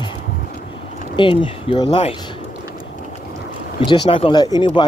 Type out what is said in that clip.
in your life. You're just not going to let anybody